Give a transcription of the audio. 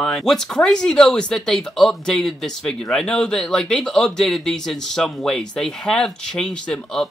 What's crazy, though, is that they've updated this figure. I know that, like, they've updated these in some ways. They have changed them up.